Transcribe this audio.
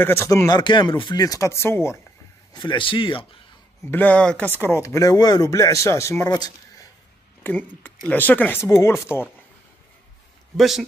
كتخدم النهار كامل وفي الليل تبقى تصور، في العشية بلا كاسكروط بلا والو بلا عشاء. شي مرات العشاء كنحسبوه هو الفطور باش.